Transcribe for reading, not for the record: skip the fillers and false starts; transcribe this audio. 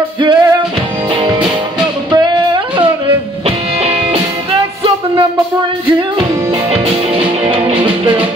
Yeah, another man, honey. That's something that my brain can.